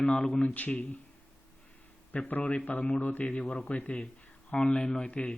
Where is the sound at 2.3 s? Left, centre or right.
Left.